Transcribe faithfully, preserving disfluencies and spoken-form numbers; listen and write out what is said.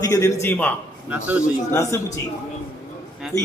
அது என்ன செய்யுமா? நசபு செய்யும். நசபு செய்யுமா.